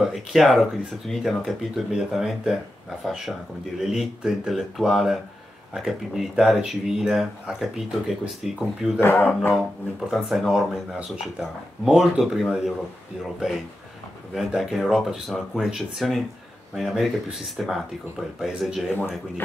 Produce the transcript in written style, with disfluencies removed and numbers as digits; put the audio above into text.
È chiaro che gli Stati Uniti hanno capito immediatamente la fascia, come dire, l'elite intellettuale, militare, civile, ha capito che questi computer avranno un'importanza enorme nella società, molto prima degli europei. Ovviamente anche in Europa ci sono alcune eccezioni, ma in America è più sistematico, poi il paese egemone, quindi.